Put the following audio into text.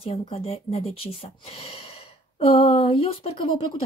Încă de nedecisă. Eu sper că v-au plăcut.